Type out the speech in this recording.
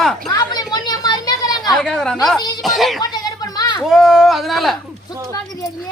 மாப்பிள்ளை பொண்ணு அம்மா அருமையா இருக்கிறாங்க. அழகா இருக்கிறாங்க. ஈஸி போட்டோ எடுக்கணுமா? ஓ, அதனால. சுத்தி பாக்குறியா நீ?